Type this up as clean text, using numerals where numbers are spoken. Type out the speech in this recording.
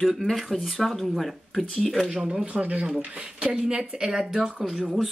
De mercredi soir, donc voilà, petit jambon, tranche de jambon. Calinette, elle adore quand je lui roule.